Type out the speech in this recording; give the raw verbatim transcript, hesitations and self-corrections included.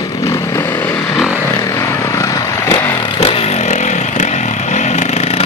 (no speech)